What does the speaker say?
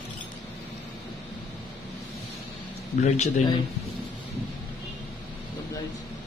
Blurred siya din. Ay. Blurred.